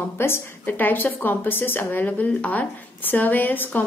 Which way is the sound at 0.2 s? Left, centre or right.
Left.